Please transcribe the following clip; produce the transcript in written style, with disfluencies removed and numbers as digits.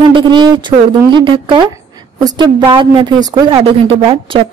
घंटे के लिए छोड़ दूंगी ढककर। उसके बाद मैं फिर इसको आधे घंटे बाद चेक।